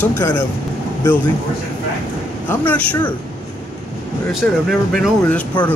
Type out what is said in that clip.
Some kind of building. I'm not sure. Like I said, I've never been over this part of